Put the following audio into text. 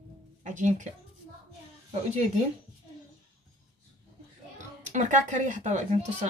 Cajiinka waa ujeediin, markaa kariya xataa waa idin tusaa.